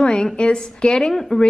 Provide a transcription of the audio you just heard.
Doing is getting rid